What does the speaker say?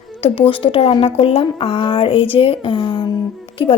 তো পোস্তটা রান্না করলাম। আর এই যে কী বলে।